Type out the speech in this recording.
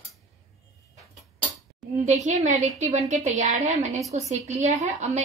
देखिए मेरा रेवटी बनके तैयार है। मैंने इसको सेक लिया है। अब मैं